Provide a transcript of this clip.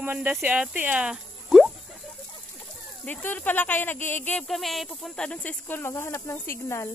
Kumanda si ate ah. Dito pala kayo nag-iigib. Kami ay pupunta dun sa school maghahanap ng signal.